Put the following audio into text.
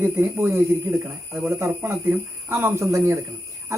ഭുവനേശ്വരിക്ക് എടുക്കണം. അതുപോലെ തർപ്പണത്തിനും ആ മാംസം തന്നെ എടുക്കണം.